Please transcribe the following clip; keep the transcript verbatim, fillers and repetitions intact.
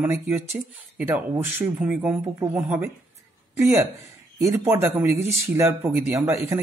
মানে কি হচ্ছে, এটা অবশ্যই ভূমিকম্প প্রবণ হবে। ক্লিয়ার? এরপর দেখো আমি লিখেছি শিলার প্রকৃতি। আমরা এখানে।